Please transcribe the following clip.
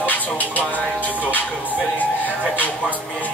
痛快就多可悲，太多画面。